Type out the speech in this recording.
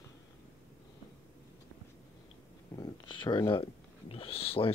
Try not slice.